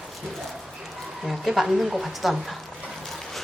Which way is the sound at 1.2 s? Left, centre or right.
Centre.